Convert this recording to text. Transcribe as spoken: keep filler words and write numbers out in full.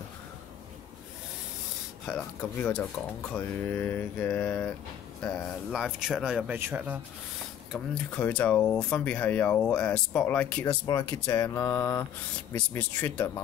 係啦，咁呢個就講佢嘅誒 live track 啦，有咩 track 啦？咁佢就分別係有誒 Spotlight Kid 啦，Spotlight Kid 正啦，Miss Mistreated。